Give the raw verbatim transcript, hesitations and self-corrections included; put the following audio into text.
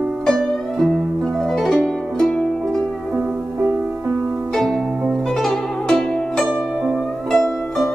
(no speech)